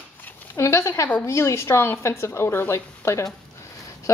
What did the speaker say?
And it doesn't have a really strong offensive odor like Play-Doh.